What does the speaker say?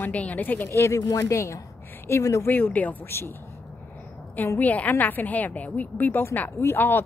Down. They taking everyone down. Even the real devil shit. And I'm not finna have that. We both not, we all.